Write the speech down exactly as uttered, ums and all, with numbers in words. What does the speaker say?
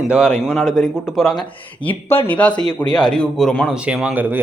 இந்த வாரம் இவங்க நாலு பேரையும் கூட்டு போகிறாங்க. இப்போ நிலா செய்யக்கூடிய அறிவுபூர்வமான விஷயமாங்கிறது.